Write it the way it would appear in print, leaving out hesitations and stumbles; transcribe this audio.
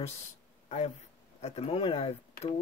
At the moment I have